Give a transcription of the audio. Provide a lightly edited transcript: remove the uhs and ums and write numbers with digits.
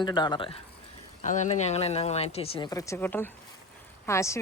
$2. അതുകൊണ്ട് ഞങ്ങൾ എന്നെ അങ്ങ് മാറ്റി വെച്ചു. പ്രിച്ചുകൂട്ടൻ കാശ്.